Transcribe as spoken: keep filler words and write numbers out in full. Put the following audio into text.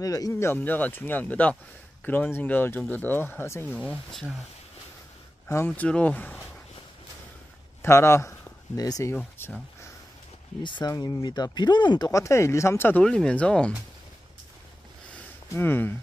있냐 없냐가 중요한 거다. 그런 생각을 좀 더 더 하세요. 자, 아무쪼록 달아내세요. 자, 이상입니다. 비료는 똑같아. 일, 이, 삼 차 돌리면서 음.